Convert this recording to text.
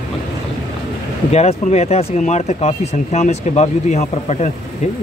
ग्यारसपुर में ऐतिहासिक इमारतें काफ़ी संख्या में, इसके बावजूद यहाँ पर पर्यटन